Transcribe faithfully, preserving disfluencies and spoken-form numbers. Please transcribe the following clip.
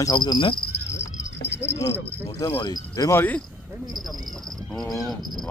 많이 잡으셨네? 어, 어, 세 마리. 네 마리? 세 명이 잡은 거. 어.